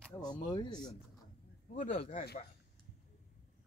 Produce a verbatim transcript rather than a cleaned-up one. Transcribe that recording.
Nó bảo mới thì còn không có được hai vạn.